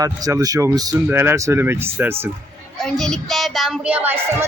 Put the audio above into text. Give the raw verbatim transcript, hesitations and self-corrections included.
Çalışıyormuşsun. Neler söylemek istersin? Öncelikle ben buraya başlamadan